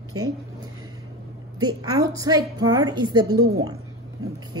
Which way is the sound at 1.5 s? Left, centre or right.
Centre.